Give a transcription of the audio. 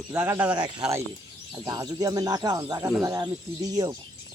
জায়গাটা জায়গায় খাড়াইবে। আর ঘাস যদি আমি না খাওয়ান, জায়গাটা জায়গায় আমি পিড়িয়েও।